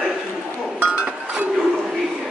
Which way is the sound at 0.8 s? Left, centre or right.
Right.